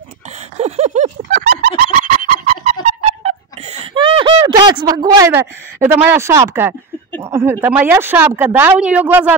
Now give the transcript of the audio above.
Так, спокойно. Это моя шапка. Это моя шапка. Да, у нее глаза.